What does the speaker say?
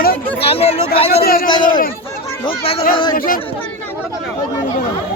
আমি লোক বাই করুন, লোক বাই করুন, লোক বাই করুন।